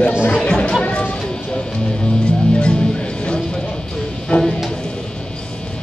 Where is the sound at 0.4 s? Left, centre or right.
Centre.